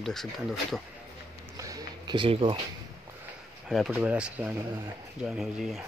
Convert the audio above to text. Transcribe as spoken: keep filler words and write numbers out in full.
देख सकते हैं दोस्तों, किसी को रैपिड वगैरह से ज्वाइन होना है, ज्वाइन हो जाइए।